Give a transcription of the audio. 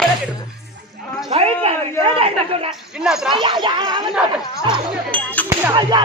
என்ன?